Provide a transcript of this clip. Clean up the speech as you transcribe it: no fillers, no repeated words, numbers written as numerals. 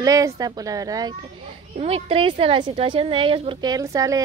Molesta, pues la verdad que muy triste la situación de ellos porque él sale.